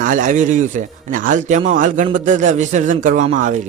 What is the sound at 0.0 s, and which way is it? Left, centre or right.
A man's voice, right.